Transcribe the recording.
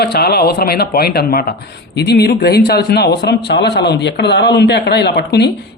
చాలా అవసరమైన పాయింట్ అన్నమాట. ఇది మీరు గ్రహించాల్సిన అవసరం చాలా చాలా ఉంది. ఎక్కడ దారాలు ఉంటే అక్కడ ఇలా పట్టుకుని.